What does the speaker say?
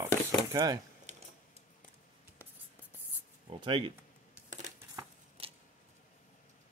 Okay. We'll take it.